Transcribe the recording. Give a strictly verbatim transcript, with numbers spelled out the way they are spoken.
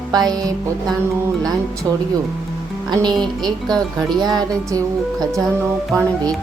પપ્પાએ પોતાનું લાંચ છોડ્યું અને એક ઘડિયાળ જેવું ખજાનો પણ વેચી.